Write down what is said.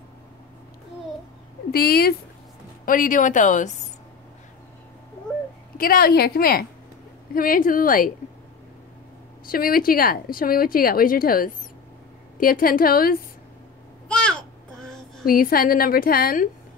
These? What are you doing with those? Get out here. Come here. Come here to the light. Show me what you got. Show me what you got. Where's your toes? Do you have 10 toes? Will you sign the number 10?